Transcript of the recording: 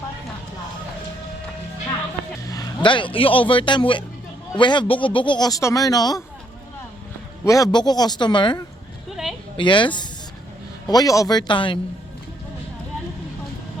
Dahil yung overtime, we have buko-buko customer, no? We have buko customer. Today? Yes. Why you overtime?